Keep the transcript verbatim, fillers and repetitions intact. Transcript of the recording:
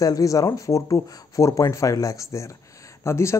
Salary is around four to four point five lakhs there. Now these are